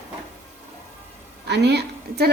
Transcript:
आणि चला.